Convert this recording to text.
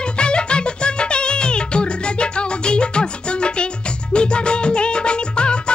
కడుతుంటే కుర్రది కౌగిలికొస్తుంటే నిదరే లేవని పాప.